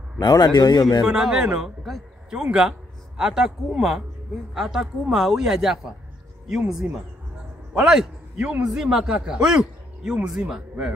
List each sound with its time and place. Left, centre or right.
0.2 s speech: left
1.0 s a man's voice: centre
1.9 s speech: centre
2.4 s a man's voice: centre